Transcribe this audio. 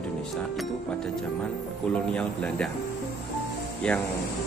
Indonesia itu pada zaman kolonial Belanda yang